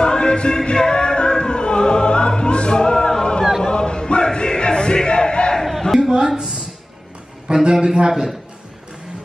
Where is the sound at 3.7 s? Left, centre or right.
Left.